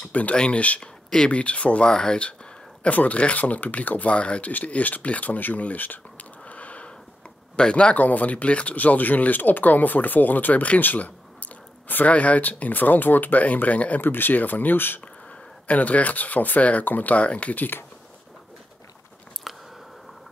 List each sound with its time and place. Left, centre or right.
0.1 s speech: left
1.9 s speech: centre
2.9 s speech: left
6.4 s a sound: left
7.5 s speech: left
8.0 s speech: left
14.0 s speech: left
15.6 s speech: left
17.6 s speech: left
19.5 s biting: centre